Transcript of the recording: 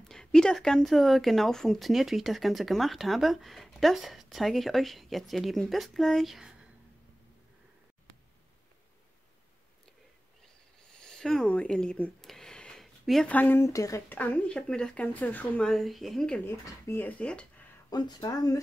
Wie das Ganze genau funktioniert, wie ich das Ganze gemacht habe, das zeige ich euch jetzt, ihr Lieben. Bis gleich. So, ihr Lieben, wir fangen direkt an. Ich habe mir das Ganze schon mal hier hingelegt, wie ihr seht. Und zwar müsst